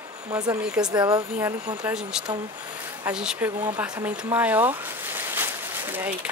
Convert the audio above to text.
Umas amigas dela vieram encontrar a gente, então a gente pegou um apartamento maior. E aí